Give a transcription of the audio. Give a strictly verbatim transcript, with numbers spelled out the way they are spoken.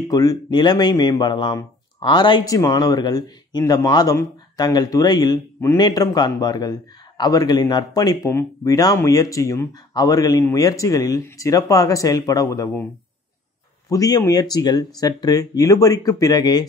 க்குள் நிலைமை மேம்படலாம். ஆராய்ச்சி மாணவர்கள் இந்த மாதம் தங்கள் துறையில் முன்னேற்றம் காண்பார்கள். அவர்களின் அர்ப்பணிப்பும் விடாமுயற்சியும் அவர்களின் முயற்சிகளில் சிறப்பாக செயல்பட உதவும். புதிய முயற்சிகள் சற்று இழுபறிக்கு பிறகே.